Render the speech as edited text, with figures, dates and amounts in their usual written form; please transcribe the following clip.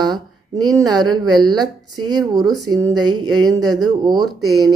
நின் அருள் வெள்ளச் சீர் உறு சிந்தை எழுந்தது ஓர் தேனே.